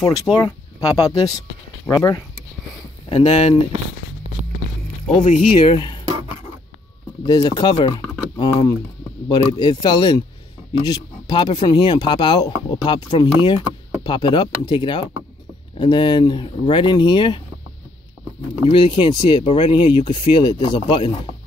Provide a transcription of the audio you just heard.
Ford Explorer, pop out this rubber, and then over here there's a cover, but it fell in. You just pop it from here and pop out, or pop from here, pop it up and take it out. And then right in here, you really can't see it, but right in here you could feel it. There's a button.